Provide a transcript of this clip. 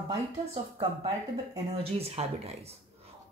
Orbitals of compatible energies hybridize.